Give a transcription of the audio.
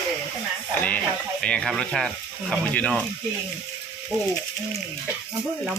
อันนี้เป็นไงครับรสชาติคาปูชิโน่ จริงๆ น้ำผึ้งเรา